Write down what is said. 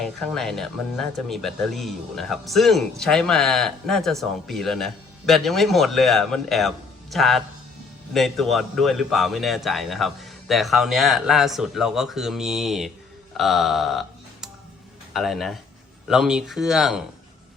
ข้างในเนี่ยมันน่าจะมีแบตเตอรี่อยู่นะครับ ซึ่งใช้มาน่าจะ 2 ปีแล้วนะ แบตยังไม่หมดเลยอ่ะ มันแอบชาร์จ ในตัวด้วยหรือเปล่าไม่แน่ใจนะครับ แต่คราวเนี้ยล่าสุดเราก็คือมี อะไรนะ เรามีเครื่อง